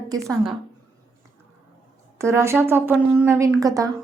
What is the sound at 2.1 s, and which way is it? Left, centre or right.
Speech, centre.